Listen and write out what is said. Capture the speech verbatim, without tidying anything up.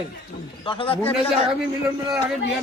দশ হাজার টাকা। আগামী মিলন মেলার আগে বিয়ে।